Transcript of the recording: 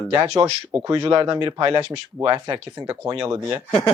Gerçi hoş, okuyuculardan biri paylaşmış bu elfler kesinlikle Konyalı diye.